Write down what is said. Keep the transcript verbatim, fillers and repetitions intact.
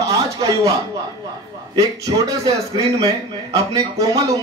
आज का युवा एक छोटे से स्क्रीन में अपने कोमल।